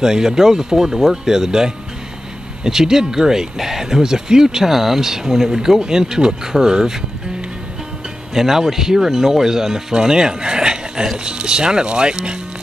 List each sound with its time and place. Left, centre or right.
0.0 s speech: centre
8.4 s speech: centre